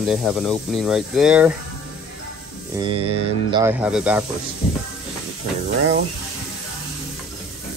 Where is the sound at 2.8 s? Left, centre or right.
Centre.